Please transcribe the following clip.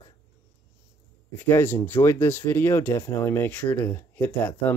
If you guys enjoyed this video, definitely make sure to hit that thumbs